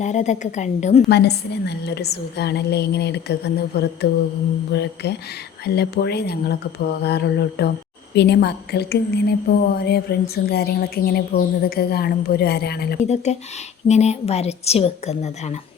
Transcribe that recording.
എല്ലാവരും അതൊക്കെ കണ്ടും മനസ്സിന് നല്ലൊരു സുഖമാണല്ലേ ഇങ്ങനെ ഇടയ്ക്കൊക്കെ ഒന്ന് പുറത്ത് പോകുമ്പോഴൊക്കെ. വല്ലപ്പോഴേ ഞങ്ങളൊക്കെ പോകാറുള്ളൂ കേട്ടോ. പിന്നെ മക്കൾക്ക് ഇങ്ങനെ ഇപ്പോൾ ഓരോ ഫ്രണ്ട്സും കാര്യങ്ങളൊക്കെ ഇങ്ങനെ പോകുന്നതൊക്കെ കാണുമ്പോൾ ഒരു ഹരമാണല്ലോ. ഇതൊക്കെ ഇങ്ങനെ വരച്ച് വെക്കുന്നതാണ്.